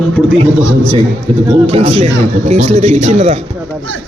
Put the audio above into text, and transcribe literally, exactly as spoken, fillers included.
প্রতিহত হচ্ছে, কিন্তু গোলটা কিংসলে, আসেনি এখনো। কিংসলে থেকে চিন্নাদা।